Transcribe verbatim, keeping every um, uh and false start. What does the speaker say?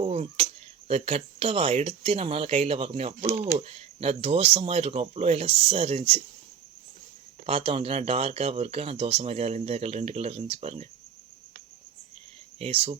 அதை கட்டவா எடுத்தே நம்மளால் கையில் பார்க்க முடியும். அவ்வளோ நான் தோசை மாதிரி இருக்கும், அவ்வளோ இலசாக இருந்துச்சு. பார்த்தோம் அப்படின்னா டார்க்காகவும் இருக்குது, ஆனால் தோசை மாதிரி. அதில் இந்த கலர் ரெண்டு கலர் இருந்துச்சு பாருங்கள். ஏ சூப்.